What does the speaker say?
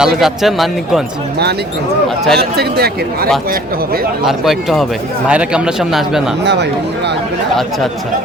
তাহলে যাচ্ছে মানিকগঞ্জ। মানিকগঞ্জ। আচ্ছা, আচ্ছা, কিন্তু একের আর কয়েকটা হবে। আর কয়েকটা হবে। ভাইরা ক্যামেরার সামনে আসবে না? না ভাই, ওনারা আসবে না। আচ্ছা আচ্ছা।